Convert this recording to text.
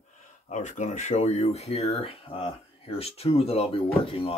I was going to show you here. Here's two that I'll be working on.